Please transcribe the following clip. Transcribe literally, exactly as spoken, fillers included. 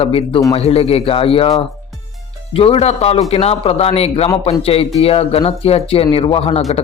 ಬಿದ್ದು ಮಹಿಳೆಗೆ ಗಾಯ. ಜೋಯಿಡಾ ತಾಲೂಕಿನ ಪ್ರಧಾನಿ ಗ್ರಾಮ ಪಂಚಾಯಿತಿಯ ಘನತ್ಯಾಜ್ಯ ನಿರ್ವಹಣಾ ಘಟಕ.